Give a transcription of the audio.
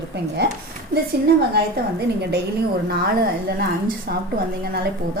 இருப்பீங்க. இந்த சின்ன வெங்காயத்தை வந்து நீங்கள் டெய்லியும் ஒரு 4 இல்லைன்னா 5 சாப்பிட்டு வந்தீங்கனாலே போதும்.